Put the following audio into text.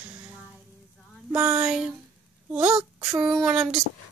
My look for when I'm just.